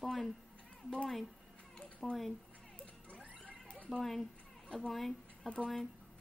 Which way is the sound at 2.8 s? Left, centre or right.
Left.